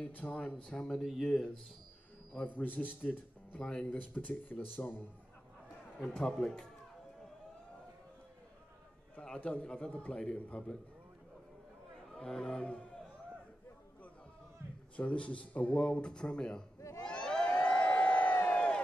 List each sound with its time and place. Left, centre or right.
0.0 s a man's voice: left; by 1.0 s centre
2.4 s speech: left
3.5 s speech: centre; by 5.0 s left
5.9 s a man's voice: centre
6.2 s speech: centre
9.2 s a man's voice: left
12.1 s speech: centre
15.0 s a man's voice: left
17.0 s crowd: centre